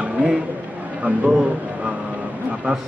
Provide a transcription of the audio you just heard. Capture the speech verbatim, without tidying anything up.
Ini tentu eh, atas.